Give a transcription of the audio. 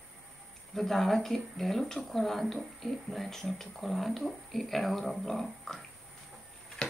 Dodavati belu čokoladu i mlečnu čokoladu i Euroblok.